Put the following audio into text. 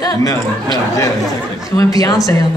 No, yeah, exactly. You went Beyonce on